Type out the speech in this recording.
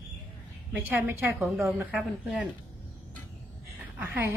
ไม่ใช่ของดองนะคะเพื่อนๆ ให้